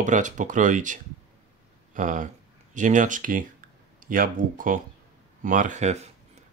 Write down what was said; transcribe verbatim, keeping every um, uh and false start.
Obrać, pokroić ziemniaczki, jabłko, marchew.